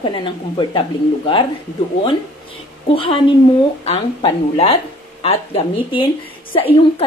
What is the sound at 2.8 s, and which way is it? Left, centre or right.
A woman's voice, left.